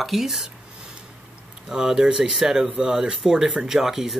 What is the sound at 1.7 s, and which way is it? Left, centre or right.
Speech, centre.